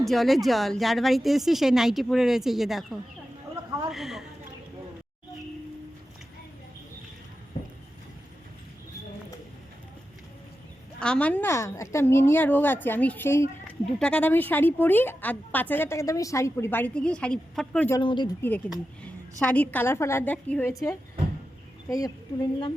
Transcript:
জলে জল, যার বাড়িতে এসেছি সে নাইটি পরে রয়েছে, এই যে দেখো। আমার না একটা মিনিয়া রোগ আছে, আমি সেই 2 টাকা দামের শাড়ি পরি আর 5000 টাকা দামের শাড়ি পরি, বাড়িতে গিয়ে শাড়ি ফট করে জলের মধ্যে ঢুকিয়ে রেখে দিই। শাড়ির কালার ফালার দেখ কী হয়েছে, এই যে তুলে নিলাম।